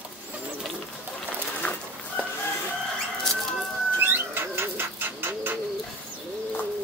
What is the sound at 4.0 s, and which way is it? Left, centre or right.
Bird, right.